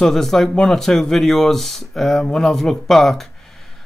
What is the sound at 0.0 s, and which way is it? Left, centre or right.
Speech, centre.